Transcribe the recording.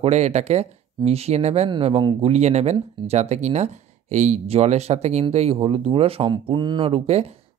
করে এটাকে মিশিয়ে নেবেন এবং গুলিয়ে নেবেন, যাতে কিনা এই জলের সাথে কিন্তু এই হলুদ গুঁড়ো সম্পূর্ণরূপে।